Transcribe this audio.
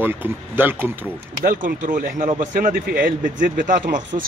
ده الكنترول. ده الكنترول. إحنا لو بصينا دي في علبة زيت بتاعته مخصوص.